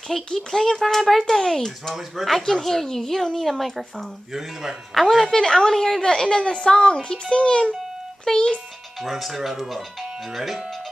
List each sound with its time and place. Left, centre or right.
0.3 s speech: centre
2.0 s speech: centre
2.3 s speech: centre
4.3 s speech: centre
5.2 s speech: centre
6.2 s a woman's voice: left
9.0 s speech: centre